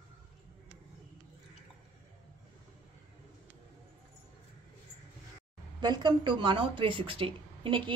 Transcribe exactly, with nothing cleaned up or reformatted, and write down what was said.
Welcome to Mano three sixty. இன்றைக்கி.